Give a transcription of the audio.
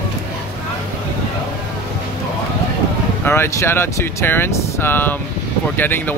All right, shout out to Terrence for getting the